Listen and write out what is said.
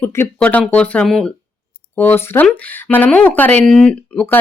కుట్లు ఇప్పుకోవటం కోసం మనము ఒక